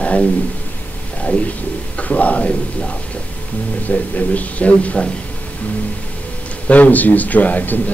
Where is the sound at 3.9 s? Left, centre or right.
Left.